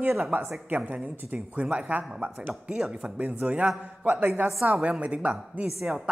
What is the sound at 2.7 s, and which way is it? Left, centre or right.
Speech, centre.